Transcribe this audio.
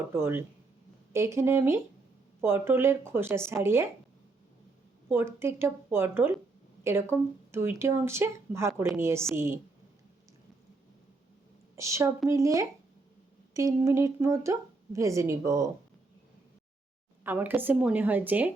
পটল। এখানে আমি পটলের খোসা ছাড়িয়ে প্রত্যেকটা পটল এরকম দুইটি অংশে ভাগ করে নিয়েছি। সব মিলিয়ে 3 মিনিট মতো ভেজে নিব। আমার কাছে মনে হয় যে